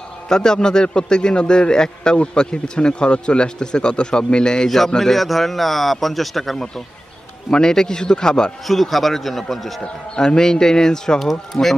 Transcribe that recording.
তাতে আপনাদের প্রত্যেকদিন ওদের একটা উট পাখির পিছনে খরচ চলে আসতেছে কত সব মিলে? এই যে সব মিলিয়ে ধরেন 50 টাকার মতো। মানে এটা কি শুধু খাবার? শুধু খাবারের জন্য 50 টাকা, আর মেইনটেনেন্স সহ?